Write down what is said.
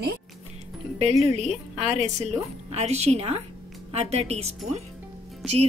ಬೆಳ್ಳುಳ್ಳಿ 6 ಎಸಲು, ಅರಿಶಿನ ಅರ್ಧ ಟೀ ಸ್ಪೂನ್, ಜೀರಿಗೆ.